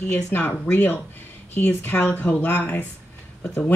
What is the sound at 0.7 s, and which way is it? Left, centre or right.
Speech, left.